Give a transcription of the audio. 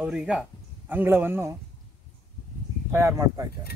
ಅವರೀಗ ಅಂಗಳವನ್ನು ತಯಾರು ಮಾಡ್ತಾ ಇದ್ದಾರೆ.